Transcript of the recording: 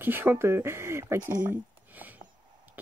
Qui chante, enfin, qui.